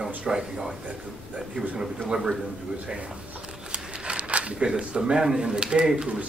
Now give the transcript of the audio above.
Striking like that, that he was going to be delivered into his hands. Because it's the men in the cave who